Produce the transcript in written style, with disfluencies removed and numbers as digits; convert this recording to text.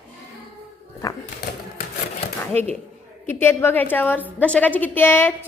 थांब. हा, हे घे. किती आहेत बघ ह्याच्यावर. दशकाचे किती आहेत?